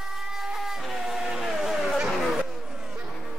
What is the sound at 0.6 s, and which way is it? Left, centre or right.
Vehicle, centre.